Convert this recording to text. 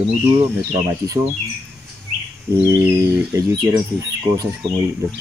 Muy duro, me traumatizó. Y ellos hicieron sus cosas como los